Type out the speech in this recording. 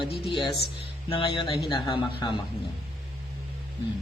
DDS na ngayon ay hinahamak-hamak niya.